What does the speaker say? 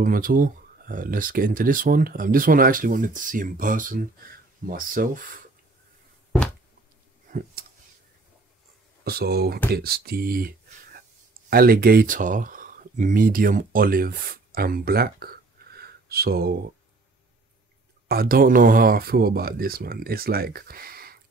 At all. Let's get into this one. This one I actually wanted to see in person myself. So it's the Alligator medium olive and black. So I don't know how I feel about this, man. It's like,